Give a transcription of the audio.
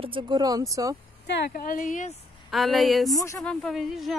Bardzo gorąco. Tak, ale jest. Ale jest. Muszę wam powiedzieć, że